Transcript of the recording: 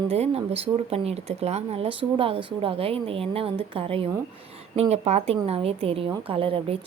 வந்து நம்ம சூடு பண்ணி எடுத்துக்கலாம். நல்லா சூடாக சூடாக இந்த எண்ணெய் வந்து கரையும். நீங்கள் பார்த்தீங்கன்னாவே தெரியும், கலர் அப்படியே.